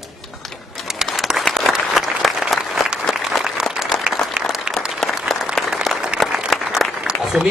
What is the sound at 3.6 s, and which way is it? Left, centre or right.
Applause, centre.